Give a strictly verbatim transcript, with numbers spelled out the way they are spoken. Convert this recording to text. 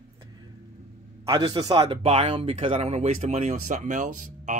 I just decided to buy them because I don't want to waste the money on something else.